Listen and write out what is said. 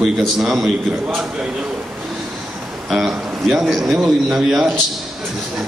Koji ga znamo igrati. Ja ne volim navijače.